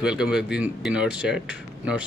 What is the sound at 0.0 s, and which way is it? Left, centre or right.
Speech, centre.